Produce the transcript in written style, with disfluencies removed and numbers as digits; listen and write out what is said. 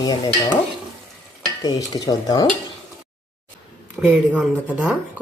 లేదో టేస్ట్ చూద్దాం. వేడిగా ఉంది కదా.